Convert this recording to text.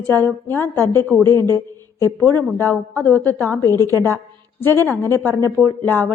ഞാൻ തന്റെ കൂടെയുണ്ട്, എപ്പോഴും ഉണ്ടാവും. അതോർത്ത് താൻ പേടിക്കണ്ട. ജഗൻ അങ്ങനെ പറഞ്ഞപ്പോൾ ലാവണ്യ.